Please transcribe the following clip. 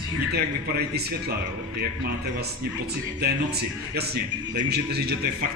Vidíte, jak vypadají ty světla, jo? Jak máte vlastně pocit té noci. Jasně, tady můžete říct, že to je fakt.